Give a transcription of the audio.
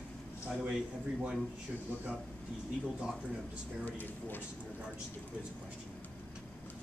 By the way, everyone should look up the legal doctrine of disparity of force in regards to the quiz question.